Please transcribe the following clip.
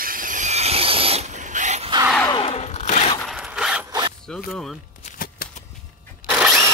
Still going.